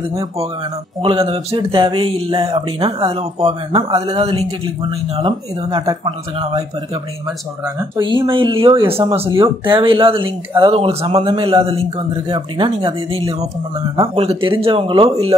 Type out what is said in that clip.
எதுக்குமே போக வேணாம். உங்களுக்கு அந்த வெப்சைட் தேவையே இல்லை அப்படின்னா அதில் போக வேண்டாம். அதில் ஏதாவது லிங்கை கிளிக் பண்ணீங்கனாலும் இது வந்து அட்டாக் பண்ணுறதுக்கான வாய்ப்பு இருக்குது அப்படிங்கிற மாதிரி சொல்கிறாங்க. ஸோ இமெயிலையோ எஸ்எம்எஸ்லையோ தேவையில்லாத லிங்க், அதாவது உங்களுக்கு சம்மந்தமே இல்லாத லிங்க் வந்திருக்கு அப்படின்னா நீங்கள் அதை எதையும் இல்லை ஓப்பன் பண்ண வேண்டாம். உங்களுக்கு தெரிஞ்சவங்களோ இல்லை.